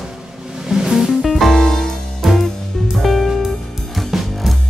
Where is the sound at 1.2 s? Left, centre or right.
Centre.